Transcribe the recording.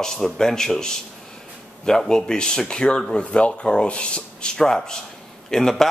The benches that will be secured with Velcro straps. In the back.